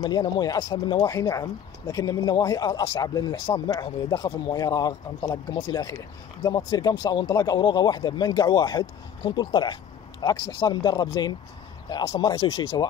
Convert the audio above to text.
مليانة مويه أسهل من نواحي نعم، لكن من نواحي أصعب، لأن الحصان معهم إذا دخل في المويه راغ، انطلق، قمص إلى اخره. إذا ما تصير قمصه أو انطلاقة أو روغه واحدة بمنقع واحد تكون طول طلعه، عكس الحصان مدرب زين أصلا ما راح يسوي شيء سواء.